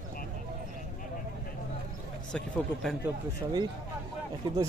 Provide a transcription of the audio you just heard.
Isso aqui foi o que eu perguntei o preço ali. Aqui dois.